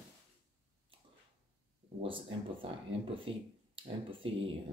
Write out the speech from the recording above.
What's empathy? Empathy.